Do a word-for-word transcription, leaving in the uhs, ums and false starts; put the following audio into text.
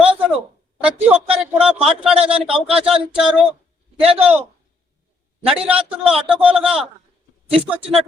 రోజులు ప్రతి ఒక్కరికి కూడా మాట్లాడేదానికి అవకాశాలు ఇచ్చారు. ఇదేదో నడిరాత్రుల్లో అడ్డగోలుగా తీసుకొచ్చినట్టు.